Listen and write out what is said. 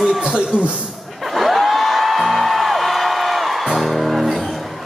Très ouf.